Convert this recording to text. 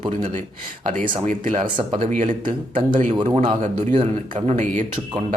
புரிந்தது. அதே சமயத்தில் அரச பதவியளித்து தங்களில் ஒருவனாக துரியோதனன் கர்ணனை ஏற்றுக்கொண்டார்.